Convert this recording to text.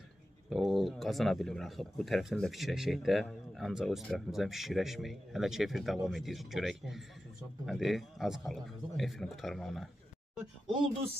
O qazana bilmir axı. Bu tərəfdən də fikirləşək də, ancaq öz tərəfimizdən fikirləşməyək. Hələ ki efir davam edir, görək. Nədir? Az qalıb efirin qurtarmağına. Ulduz.